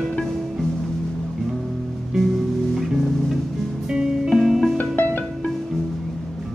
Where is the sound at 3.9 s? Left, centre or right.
Centre.